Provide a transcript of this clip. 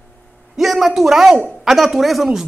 E é natural, a natureza nos